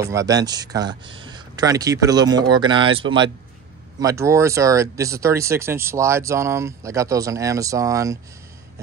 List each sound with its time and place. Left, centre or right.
0.0 s speech: centre